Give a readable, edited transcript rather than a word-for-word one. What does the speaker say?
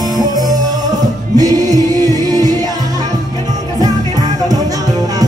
Oh, mía, que nunca se ha mirado, no, no, no.